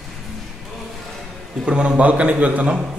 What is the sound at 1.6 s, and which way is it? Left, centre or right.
A man's voice, centre.